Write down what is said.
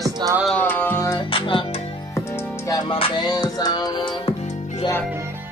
Star poppin'. Got my bands on, dropping.